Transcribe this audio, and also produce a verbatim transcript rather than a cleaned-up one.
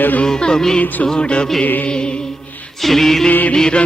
రూపమే చూడవే శ్రీదేవి.